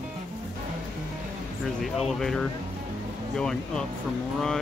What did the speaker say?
Here's the elevator going up from right